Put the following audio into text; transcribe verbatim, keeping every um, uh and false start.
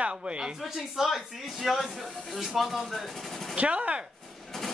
That way. I'm switching sides, see? She always responds on the... Kill her!